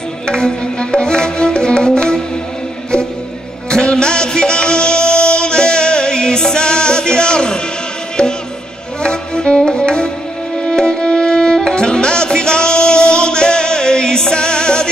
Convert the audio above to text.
Qilma fig'on ey Sa'diyor, qilma fig'on ey Sa'diyor.